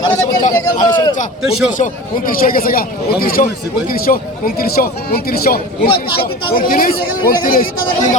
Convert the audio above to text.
250, 250, 2900, 2900 গেছে গা, 2900, 2900, 2900, 2900, 2900, 29, 29।